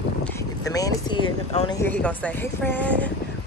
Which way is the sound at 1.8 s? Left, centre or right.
Centre.